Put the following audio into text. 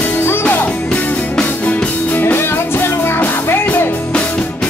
Rudolph. Yeah, I'm telling you about my baby.